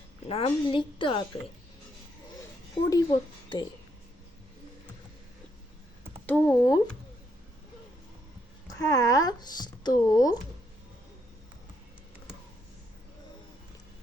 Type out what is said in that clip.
নাম লিখতে হবে। পরিবর্তে দরখাস্ত।